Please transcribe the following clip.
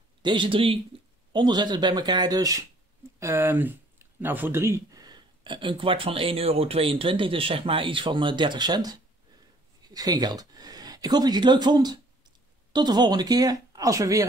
Deze drie onderzetters bij elkaar dus. Nou, voor drie een kwart van €1,22, dus zeg maar iets van 30 cent. Is geen geld. Ik hoop dat je het leuk vond. Tot de volgende keer als we weer.